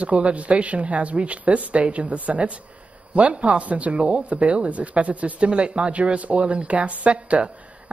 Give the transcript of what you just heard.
Legislation has reached this stage in the Senate. When passed into law, the bill is expected to stimulate Nigeria's oil and gas sector.